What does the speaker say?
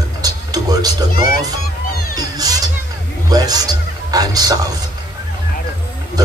Towards the north, east, west and south. The